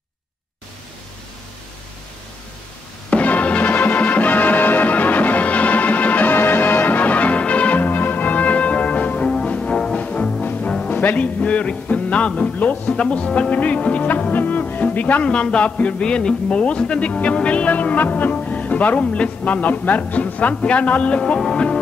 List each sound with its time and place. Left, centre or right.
3.1 s music: left
6.3 s music: left
7.8 s music: left; by 12.5 s centre
12.5 s speech: left
14.3 s music: left
15.2 s speech: centre